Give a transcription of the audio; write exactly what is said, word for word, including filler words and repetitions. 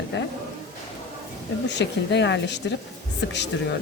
Ve bu şekilde yerleştirip sıkıştırıyorum.